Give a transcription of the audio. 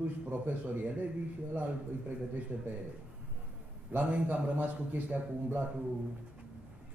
Profesorii, elevii și ăla îi pregătește pe elevi. La noi încă am rămas cu chestia cu umblatul.